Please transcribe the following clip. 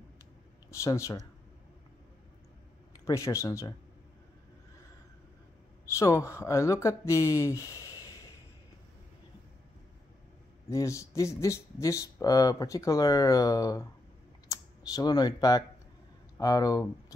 sensor, pressure sensor. So I look at this particular solenoid pack out of